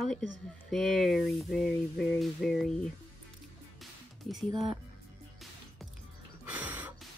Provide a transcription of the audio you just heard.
Palette is very, very, very, very, you see that?